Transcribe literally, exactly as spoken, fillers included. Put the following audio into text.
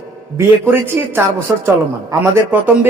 বিয়ে করেছি চার বছর চলমান। আমাদের প্রথম।